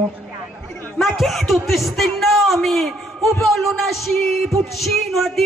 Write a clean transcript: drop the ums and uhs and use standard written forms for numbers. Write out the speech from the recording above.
Ma chi tutti sti nomi? U pollu nasci purcinu, a